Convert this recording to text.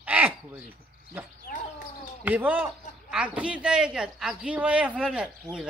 Eso me dijo. Ya. Y vos, aquí te quedar, aquí voy a flamear. Cuidado.